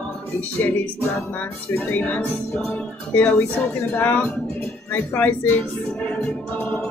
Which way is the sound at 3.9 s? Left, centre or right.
Left.